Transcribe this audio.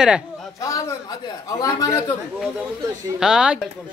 Sağ olun hadi. Allah'a emanet olun. Bu adamın da şeyi. Ha.